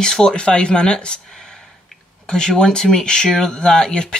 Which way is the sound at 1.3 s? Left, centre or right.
Centre.